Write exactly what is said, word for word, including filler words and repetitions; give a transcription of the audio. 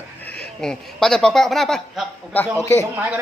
อืมไปจะปอกไปเอาไปหน้าไป ครับ ไปโอเค ส่งไม้ก็ได้.